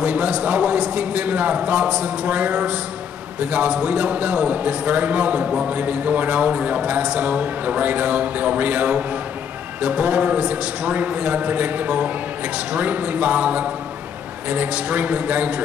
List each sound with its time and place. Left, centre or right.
0.0 s a man's voice: right